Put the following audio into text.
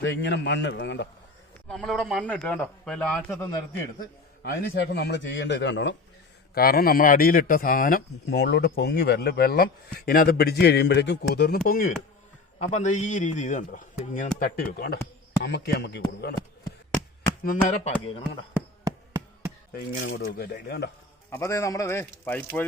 ഇത് ഇങ്ങനെ മണ്ണിടണം കണ്ടോ. നമ്മളിവിടെ മണ്ണിട്ട് കണ്ടോ. ഇപ്പോൾ ലാസ്റ്റത്തെ നിരത്തിയെടുത്ത് അതിന് ശേഷം നമ്മൾ ചെയ്യേണ്ടത് ഇത് കണ്ടോണം. കാരണം നമ്മൾ അടിയിലിട്ട സാധനം മുകളിലോട്ട് പൊങ്ങി വരല്, വെള്ളം ഇതിനകത്ത് പിടിച്ച് കഴിയുമ്പോഴേക്കും കുതിർന്ന് പൊങ്ങി വരും. അപ്പം എന്താ ഈ രീതി ഇത് കണ്ടോ, ഇങ്ങനെ തട്ടി വെക്കും കണ്ടോ, അമക്കി അമക്കി കൊടുക്കും കണ്ടോ. ഒന്ന് നിരപ്പാക്കിയേക്കണം കണ്ടോ, ഇങ്ങനെ അങ്ങോട്ട് വെക്കുക കണ്ടോ. അപ്പോൾ അതേ നമ്മുടെ പൈപ്പ് വഴി.